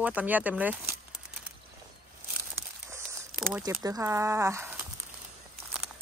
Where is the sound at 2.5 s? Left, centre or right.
Centre.